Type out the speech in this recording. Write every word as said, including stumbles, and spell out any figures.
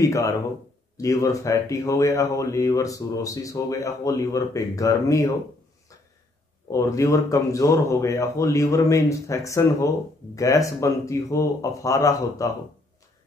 विकार हो, liver fatty हो गया हो, लीवर सिरोसिस हो गया हो, लीवर पे गर्मी हो और लीवर कमज़ोर हो गया हो, लीवर में इन्फेक्शन हो, गैस बनती हो, अफारा होता हो।